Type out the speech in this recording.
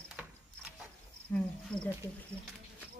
इधर देखिए।